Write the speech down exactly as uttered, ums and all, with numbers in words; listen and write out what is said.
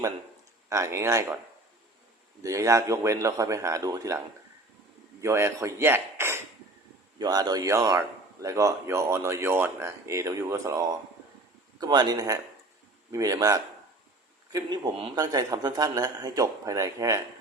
มันอ่านง่ายๆก่อน เดี๋ยวยากๆยกเว้นแล้วค่อยไปหาดูทีหลัง ยอแอคอแยก ยออาดอยอร์แล้วก็ยออนอยอนนะ A W ก็สระอก็ประมาณนี้นะฮะ ไม่มีอะไรมาก คลิปนี้ผมตั้งใจทำสั้นๆนะ ให้จบภายในแค่